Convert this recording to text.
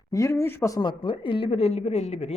23 basamaklı 51 51 51.